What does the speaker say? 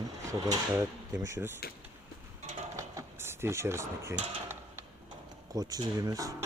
Şurada işaret demişiz. Site içerisindeki kod çizgimiz.